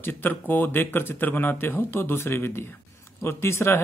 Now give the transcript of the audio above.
चित्र को देखकर चित्र बनाते हो तो दूसरी विधि है। और तीसरा है।